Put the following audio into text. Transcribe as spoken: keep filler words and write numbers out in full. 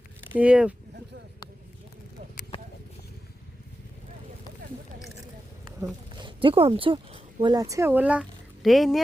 એ જીકો, આમ છો ઓલા છે, ઓલા રે.